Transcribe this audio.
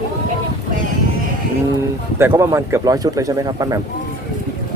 แต่ก็ประมาณเกือบ100ชุดเลยใช่ไหมครับป้าแหม่ม?